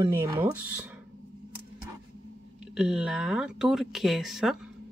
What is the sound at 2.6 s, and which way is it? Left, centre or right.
Speech, centre.